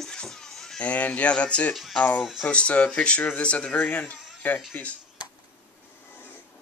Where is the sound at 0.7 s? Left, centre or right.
Left.